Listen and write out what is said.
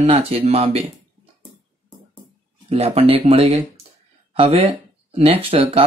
ના છેદમાં 2, એટલે આપણને એક મળી ગઈ. હવે નેક્સ્ટ.